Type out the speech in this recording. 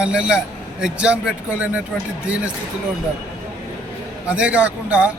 నెలల ఎగ్జామ్ పెట్టుకోలేనటువంటి దీన స్థితిలో ఉన్నారు. అదే కాకుండా.